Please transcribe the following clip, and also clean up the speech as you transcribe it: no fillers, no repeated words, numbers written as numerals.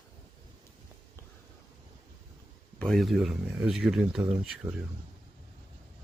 Bayılıyorum ya. Özgürlüğün tadını çıkarıyorum.